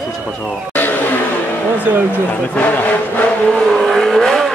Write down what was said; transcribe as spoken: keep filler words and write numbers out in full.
Se pasó. Carnicería.